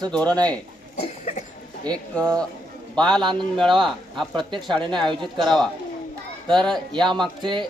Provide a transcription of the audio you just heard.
धोरण आहे, एक बाल आनंद मेळावा हा प्रत्येक शाळेने आयोजित करावा. तर यामागचे.